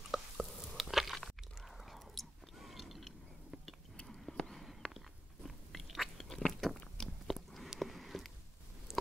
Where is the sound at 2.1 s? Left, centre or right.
Centre.